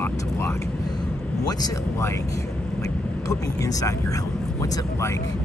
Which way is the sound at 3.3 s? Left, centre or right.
Left.